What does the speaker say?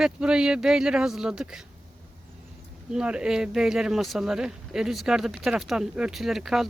Evet, burayı beylere hazırladık. Bunlar beylerin masaları. Rüzgarda bir taraftan örtüleri kaldı.